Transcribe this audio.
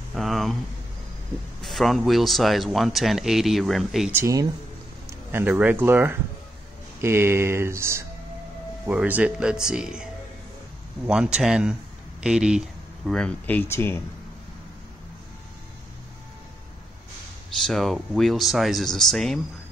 Front wheel size 110/80 rim 18, and the regular is, where is it? Let's see, 110/80 rim 18. So wheel size is the same.